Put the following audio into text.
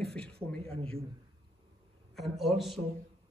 Beneficial for me and you. And also